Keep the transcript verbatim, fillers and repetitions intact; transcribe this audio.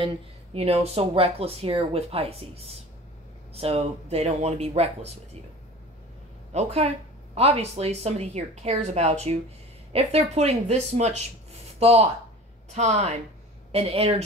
You know, so reckless here with Pisces. So they don't want to be reckless with you. Okay. Obviously, somebody here cares about you. If they're putting this much thought, time, and energy